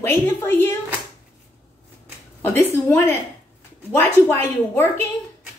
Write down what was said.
Waiting for you. Or this is one that watch you while you're working.